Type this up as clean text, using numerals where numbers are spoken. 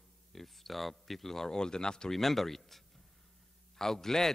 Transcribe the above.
if there are people who are old enough to remember it, how glad